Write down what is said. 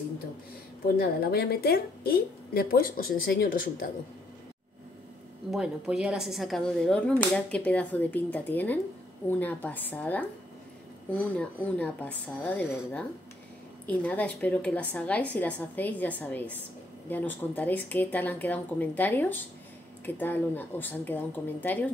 Pues nada, la voy a meter y después os enseño el resultado. Bueno, pues ya las he sacado del horno. Mirad qué pedazo de pinta tienen. Una pasada. Una pasada, de verdad. Y nada, espero que las hagáis. Si las hacéis, ya sabéis. Ya nos contaréis qué tal han quedado en comentarios. Qué tal os han quedado en comentarios.